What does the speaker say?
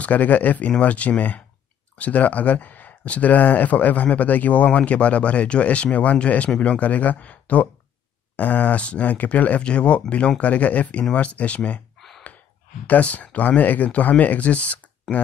करेगा F inverse जी में। उसी तरह F of F हमें पता है कि वो 1 के बराबर है, जो एच में 1 जो है एच में बिलोंग करेगा, तो कैपिटल एफ जो है वो बिलोंग करेगा F inverse H में। 10 तो हमें एग्जिस्ट।